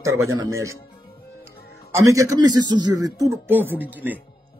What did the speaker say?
Tarbadja na mesmu. Ami ke ku N misti sujeri tudu povu di Guiné.